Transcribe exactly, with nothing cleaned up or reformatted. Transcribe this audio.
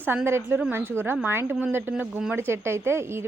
అందరు ఎట్లురు? మంచిగుర్రా? మా ఇంటి ముందటున్న గుమ్మడి చెట్టు అయితే ఈ.